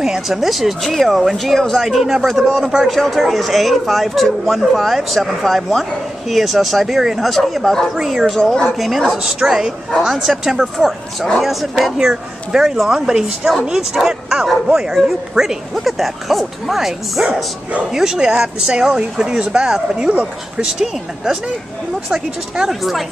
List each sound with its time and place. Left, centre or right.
0.0 s a man's voice: centre
2.9 s a man's voice: centre
7.9 s a man's voice: centre
20.1 s speech: right
20.6 s a man's voice: centre